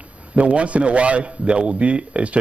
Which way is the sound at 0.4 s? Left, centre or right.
Right.